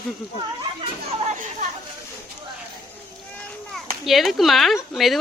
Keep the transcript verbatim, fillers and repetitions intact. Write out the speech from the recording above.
எதுக்குமா மெதுவா?